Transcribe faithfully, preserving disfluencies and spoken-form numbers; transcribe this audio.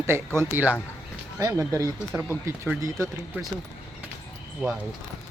Konti, konti lang. Ay, ang ganda rito. Sarap pag-picture dito, trippers. Oh. Wow.